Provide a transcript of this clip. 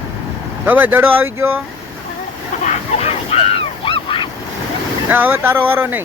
તો ભાઈ દડો આવી ગયો. હવે તારો વારો નહીં.